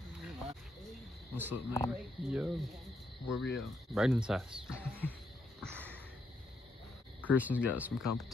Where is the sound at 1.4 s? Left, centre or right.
Centre.